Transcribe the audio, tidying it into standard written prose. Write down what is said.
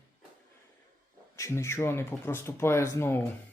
Чи нічого не попроступає знову.